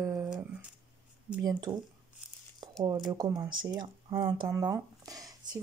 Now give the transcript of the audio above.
Bientôt pour le commencer. En attendant, si